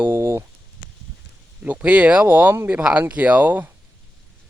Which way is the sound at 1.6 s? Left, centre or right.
Centre.